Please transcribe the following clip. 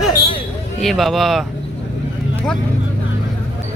এ বাবা।